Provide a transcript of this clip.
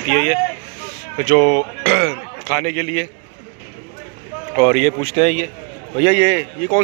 है ये जो खाने के लिए। और ये पूछते हैं ये भैया ये कौन।